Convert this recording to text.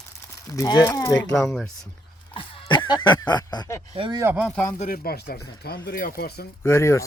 Bize reklam versin. Evi yapan tandırı başlarsın. Tandırı yaparsın. Görüyorsun.